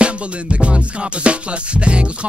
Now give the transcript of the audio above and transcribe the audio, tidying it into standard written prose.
Assembling the contest composites plus the angles.